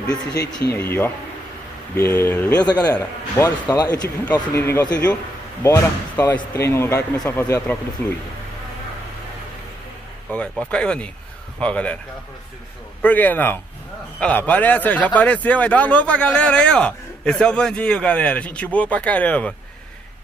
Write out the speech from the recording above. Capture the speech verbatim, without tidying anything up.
Desse jeitinho aí, ó. Beleza, galera? Bora instalar. Eu tive que arrancar o cilindro igual vocês viram. Bora instalar esse trem no lugar e começar a fazer a troca do fluido. Ó, galera, pode ficar aí, Vaninho. Ó, galera. Por que não? Olha lá, aparece, já apareceu. Aí dá um alô pra galera aí, ó. Esse é o Vandinho, galera. Gente boa pra caramba.